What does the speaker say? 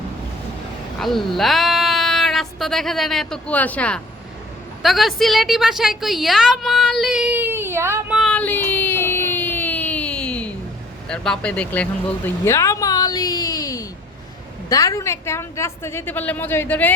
আল্লাহ, রাস্তা দেখা যায় না, এত কুয়াশা। তখন সিলেটি ভাষায় কই ইয়া মালি ইয়া মালি। তার বাপে দেখলে এখন বলতো ইয়া মালি। দারুণ একটা, এখন রাস্তা যেতে পারলে মজা হইতো রে।